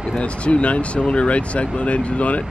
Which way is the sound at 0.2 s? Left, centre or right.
Left.